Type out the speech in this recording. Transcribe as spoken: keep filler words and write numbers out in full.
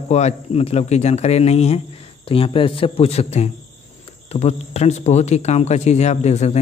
आपको मतलब कि जानकारी नहीं है तो यहाँ पे इससे पूछ सकते हैं। तो बहुत फ्रेंड्स बहुत ही काम का चीज़ है, आप देख सकते हैं।